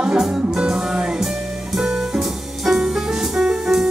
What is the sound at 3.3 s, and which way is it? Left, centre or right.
Music, centre.